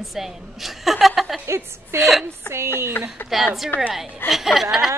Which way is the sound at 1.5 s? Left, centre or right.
Right.